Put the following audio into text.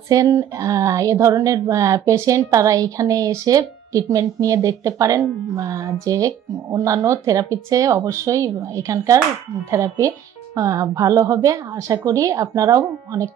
আছেন এ ধরনের পেশেন্ট, তারা এখানে এসে ট্রিটমেন্ট নিয়ে দেখতে পারেন যে অন্যান্য থেরাপির চেয়ে অবশ্যই এখানকার থেরাপি ভালো হবে। আশা করি আপনারাও অনেক।